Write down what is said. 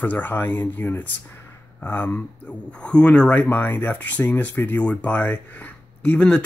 For their high-end units. Who in their right mind after seeing this video would buy even the